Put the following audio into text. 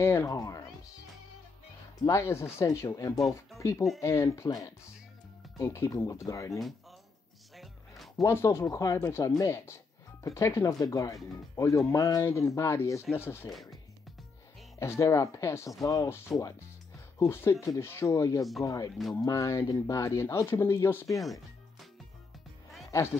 And harms. Light is essential in both people and plants, in keeping with gardening. Once those requirements are met, protection of the garden or your mind and body is necessary, as there are pests of all sorts who seek to destroy your garden, your mind and body, and ultimately your spirit. As the